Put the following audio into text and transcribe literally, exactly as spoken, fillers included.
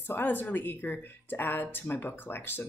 So I was really eager to add to my book collection.